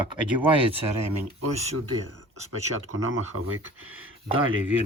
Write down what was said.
Так, одівається ремінь ось сюди. Спочатку на маховик. Далі він.